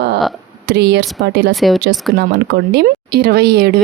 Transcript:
3 years పాటు ఇలా save చేసుకున్నాం అనుకోండి, 27.